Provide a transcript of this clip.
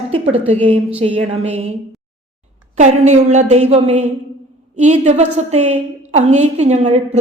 ശക്തിപ്പെടുത്തുകയും ചെയ്യണമേ. കരുണയുള്ള ദൈവമേ, ഈ ദിവസത്തെ അങ്ങേക്ക് ഞങ്ങൾ